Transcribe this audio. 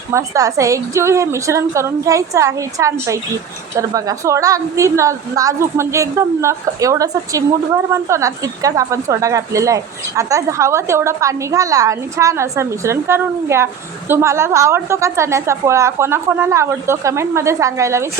मस्त असं एकजीव हे मिश्रण करून घ्यायचं आहे छानपैकी. तर बघा, सोडा अगदी नाजूक म्हणजे एकदम नख एवढंसं चिमूटभर म्हणतो ना तितकाच आपण सोडा घातलेला आहे. आता हवं तेवढं पाणी घाला आणि छान असं मिश्रण करून घ्या. तुम्हाला आवडतो का चण्याचा पोळा? कोणाकोणाला आवडतो कमेंटमध्ये सांगायला विसरू.